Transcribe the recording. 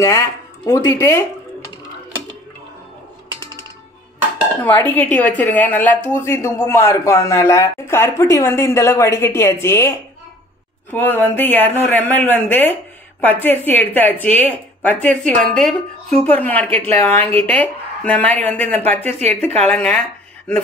ஊற்றிட்டு வடிகட்டி வச்சிருங்க. நல்லா தூசி தும்புமா இருக்கும். அதனால கருப்பட்டி வந்து இந்த அளவுக்கு வடிகட்டியாச்சு. இப்போ வந்து 200 ml வந்து பச்சரிசி எடுத்தாச்சு. பச்சரிசி வந்து சூப்பர் மார்க்கெட்டில் வாங்கிட்டு இந்த மாதிரி வந்து இந்த பச்சரிசி எடுத்து கலங்க. இந்த